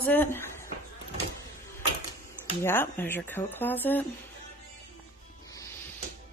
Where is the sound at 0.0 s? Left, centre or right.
Centre.